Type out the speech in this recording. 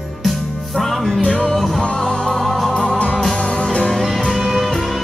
From your heart.